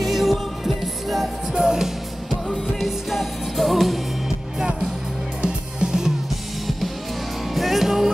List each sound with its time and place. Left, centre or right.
0.0 s music: centre
1.5 s music: centre
5.4 s music: centre
7.5 s music: centre